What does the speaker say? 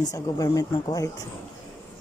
Sa government ng Kuwait.